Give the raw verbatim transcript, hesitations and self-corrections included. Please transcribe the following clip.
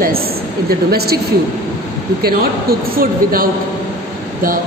In the domestic fuel, you cannot cook food without the.